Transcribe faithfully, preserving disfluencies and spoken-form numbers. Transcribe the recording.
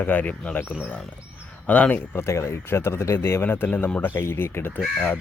കാര്യം നടക്കുന്നതാണ്. അതാണ് പ്രത്യേകത. ഈ ക്ഷേത്രത്തിലെ ദേവനെ തന്നെ നമ്മുടെ കയ്യിലേക്കെടുത്ത് ആ.